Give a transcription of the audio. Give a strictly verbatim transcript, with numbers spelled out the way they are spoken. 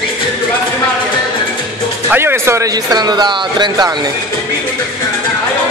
Ma io che sto registrando da trenta anni.